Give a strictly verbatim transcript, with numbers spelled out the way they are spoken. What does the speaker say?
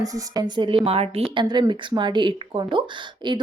ಕನ್ಸಿಸ್ಟೆನ್ಸಿಯಲ್ಲಿ ಮಾಡಿ, ಅಂದರೆ ಮಿಕ್ಸ್ ಮಾಡಿ ಇಟ್ಕೊಂಡು ಇದು.